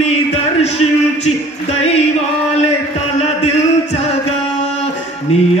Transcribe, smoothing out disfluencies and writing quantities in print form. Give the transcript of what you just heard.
దర్శించి దైవాలే తలదించగా నీ.